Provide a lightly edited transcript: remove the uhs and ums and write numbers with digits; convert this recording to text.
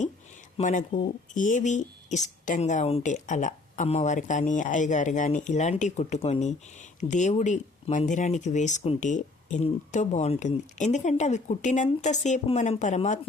మనకు ఏవి ఇష్టంగా ఉంటే అలా అమ్మవారు కానీ అయ్యగారు కానీ ఇలాంటివి కుట్టుకొని దేవుడి మందిరానికి వేసుకుంటే ఎంతో బాగుంటుంది. ఎందుకంటే అవి కుట్టినంతసేపు మనం పరమాత్మ.